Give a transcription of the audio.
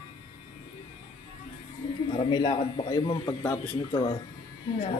Para may lakad pa kayo, ma'am, pagtapos nito ah.